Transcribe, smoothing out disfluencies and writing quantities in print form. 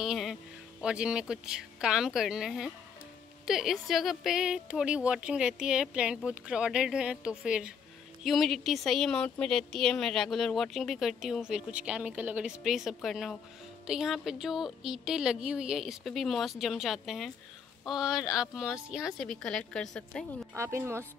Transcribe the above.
हैं और जिनमें कुछ काम करना है। तो इस जगह पे थोड़ी वाटरिंग रहती है, प्लांट बहुत क्राउडेड है तो फिर ह्यूमिडिटी सही अमाउंट में रहती है। मैं रेगुलर वाटरिंग भी करती हूँ, फिर कुछ केमिकल अगर स्प्रे सब करना हो तो यहाँ पे जो ईंटें लगी हुई है इस पे भी मॉस जम जाते हैं और आप मॉस यहाँ से भी कलेक्ट कर सकते हैं। आप इन मॉस।